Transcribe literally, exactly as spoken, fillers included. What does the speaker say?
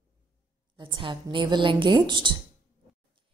Let's have navel engaged.